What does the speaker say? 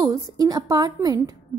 In apartment.